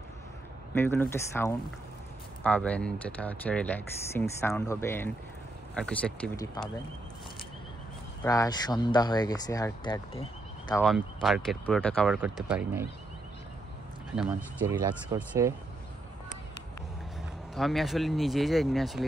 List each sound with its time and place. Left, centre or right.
0.7 s speech: centre
8.2 s speech: centre
10.7 s speech: centre
14.1 s speech: centre
17.6 s speech: centre